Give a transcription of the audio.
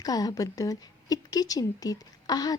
भूतकाळाबद्दल इतके चिंतित आहात.